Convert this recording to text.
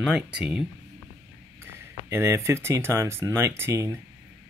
19. And then 15 times 19